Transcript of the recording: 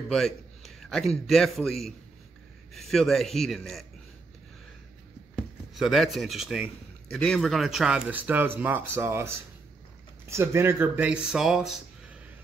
But I can definitely feel that heat in that. So that's interesting. And then we're going to try the Stubb's Mop Sauce. It's a vinegar-based sauce.